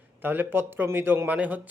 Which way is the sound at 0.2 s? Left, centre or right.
Right.